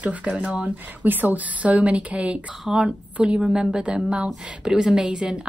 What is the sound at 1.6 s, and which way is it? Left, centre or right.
Speech, right.